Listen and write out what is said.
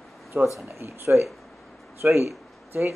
做成了义，所以这。